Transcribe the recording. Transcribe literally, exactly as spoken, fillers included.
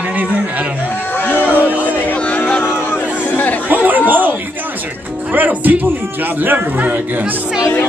Anything? I don't know. Oh, what, whoa, you guys are incredible. People need jobs everywhere, I guess.